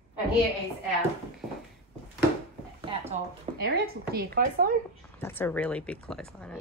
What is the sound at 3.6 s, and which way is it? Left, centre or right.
Speech, right.